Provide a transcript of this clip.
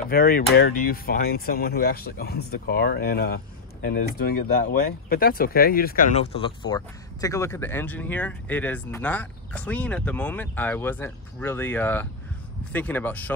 Very rare do you find someone who actually owns the car and is doing it that way, but that's okay. You just got to know what to look for. Take a look at the engine here. It is not clean at the moment. I wasn't really thinking about showing.